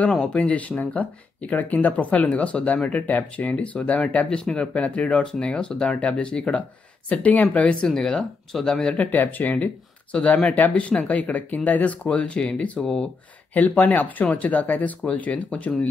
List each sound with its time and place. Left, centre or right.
0.2 s speech: left
4.3 s speech: centre
7.8 s speech: centre
8.9 s speech: left
12.8 s speech: centre
13.5 s speech: left